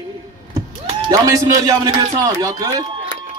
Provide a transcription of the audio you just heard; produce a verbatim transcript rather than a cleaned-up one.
Y'all make some noise, y'all having a good time. Y'all good?